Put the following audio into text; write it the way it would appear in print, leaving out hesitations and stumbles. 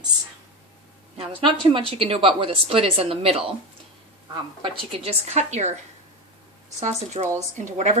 Now there's not too much you can do about where the split is in the middle, but you can just cut your sausage rolls into whatever